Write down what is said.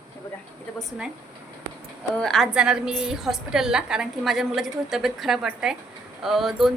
हे बघा, इथं बसून आहे. आज जाणार मी हॉस्पिटलला, कारण की माझ्या मुलाची थोडी तब्येत खराब वाटत आहे. 2.